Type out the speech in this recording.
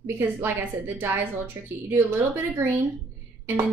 Because like I said, the dye is a little tricky. You do a little bit of green and then